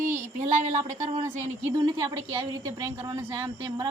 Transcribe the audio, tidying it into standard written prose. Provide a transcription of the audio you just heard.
પહેલા વહેલા આપણે કરવાનો છે, એને કીધું નથી આપણે કે આવી રીતે પ્રેન્ક કરવાનો છે આમ તેમ, બરાબર.